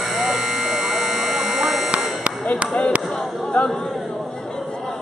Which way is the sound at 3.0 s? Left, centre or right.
Centre.